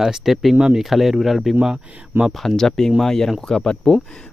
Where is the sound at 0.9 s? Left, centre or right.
Centre.